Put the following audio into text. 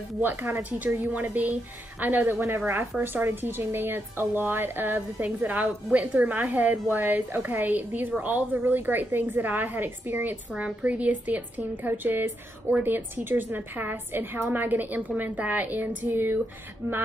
What kind of teacher you want to be. I know that whenever I first started teaching dance, a lot of the things that I went through my head was, okay, these were all the really great things that I had experienced from previous dance team coaches or dance teachers in the past, and how am I going to implement that into my